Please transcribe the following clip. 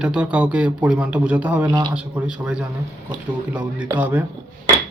এটা তো আর কাউকে পরিমাণটা বোঝাতে হবে না, আশা করি সবাই জানে কতটুকু কি লবণ দিতে হবে।